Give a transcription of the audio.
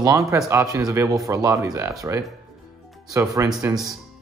Long press option is available for a lot of these apps, right? So for instance,